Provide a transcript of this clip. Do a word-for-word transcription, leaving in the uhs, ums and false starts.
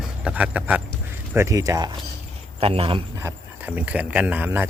ตะพักตะพักเพื่อที่จะ กั้นน้ำนะครับทำเป็นเขื่อนกั้นน้ำน่า